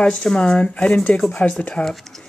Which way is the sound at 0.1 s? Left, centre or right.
Centre.